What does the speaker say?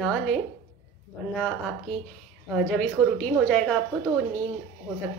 ना लें, वरना आपकी जब इसको रूटीन हो जाएगा आपको तो नींद हो सकती।